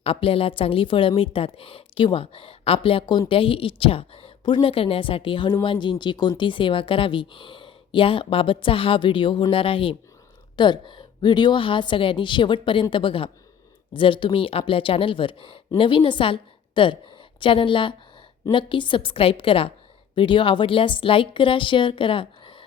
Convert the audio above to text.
आपल्याला चांगली फळं मिळतात किंवा आपल्या कोणत्याही इच्छा पूर्ण करण्यासाठी हनुमानजींची कोणती सेवा करावी याबाबतचा हा व्हिडिओ होणार आहे. तर व्हिडिओ हा सगळ्यांनी शेवटपर्यंत बघा. जर तुम्ही आपल्या चॅनलवर नवीन असाल तर चॅनलला नक्की सबस्क्राईब करा. व्हिडिओ आवडल्यास लाईक करा, शेअर करा.